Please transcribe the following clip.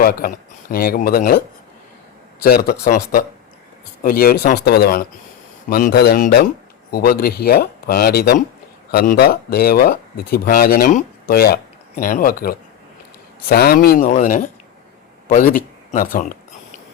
വാക്കാണ്. അനേകം പദങ്ങൾ ചേർത്ത് സമസ്ത വലിയൊരു സമസ്ത പദമാണ്. മന്ദദണ്ഡം ഉപഗൃഹ്യ പാടിതം ഹന്ത ദേവ ദിധിഭാജനം ത്വയ, ഇങ്ങനെയാണ് വാക്കുകൾ. സാമി എന്നുള്ളതിന് പകുതി എന്നർത്ഥമുണ്ട്.